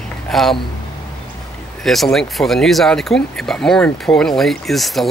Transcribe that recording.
There's a link for the news article, but more importantly is the